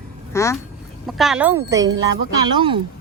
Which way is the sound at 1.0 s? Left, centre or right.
Centre.